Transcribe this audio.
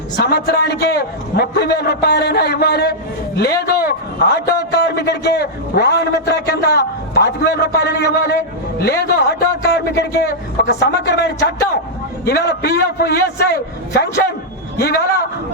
సంవత్సరానికి 30,000 రూపాయలైనా ఇవ్వాలి. లేదు ఆటో కార్మికుడికి వాహన మిత్ర కింద 25,000 రూపాయలైనా ఇవ్వాలి. లేదు ఆటో కార్మికుడికి ఒక సమగ్రమైన చట్టం ఈవేళ PF, ESI, pension ఈవేళ.